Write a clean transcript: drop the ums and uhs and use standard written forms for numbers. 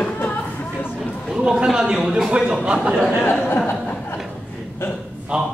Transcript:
我如果看到你，我就不会走了。好。